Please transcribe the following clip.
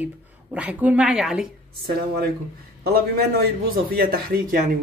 وراح يكون معي علي. السلام عليكم. هلا بما انه هي البوظة فيها تحريك يعني.